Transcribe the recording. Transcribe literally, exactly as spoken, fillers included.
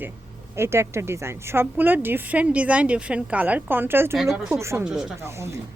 এটা একটা ডিজাইন, সবগুলো different design, different colour, কন্ট্রাস্টগুলো খুব সুন্দর। টাকা অনলি।